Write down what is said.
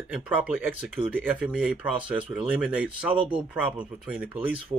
And properly executed, the FMEA process would eliminate solvable problems between the police force.